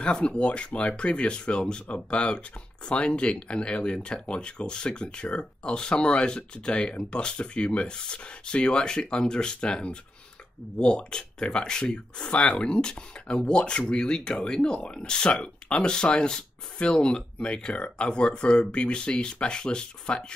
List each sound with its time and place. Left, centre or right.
0.0 s speech: centre